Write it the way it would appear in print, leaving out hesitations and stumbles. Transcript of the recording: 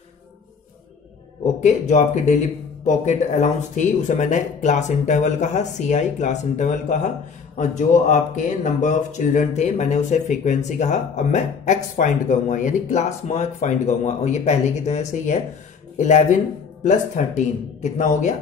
Okay, जो आपकी daily pocket allowance थी उसे मैंने क्लास इंटरवल कहा, CI class interval कहा, और जो आपके number of children थे मैंने उसे फ्रीक्वेंसी कहा। अब मैं x find करूंगा, यानी class mark find करूंगा, और ये पहले की तरह से ही है, 11 प्लस 13 कितना हो गया?